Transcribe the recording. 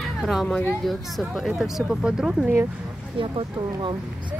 Храма ведется. Это все поподробнее я потом вам.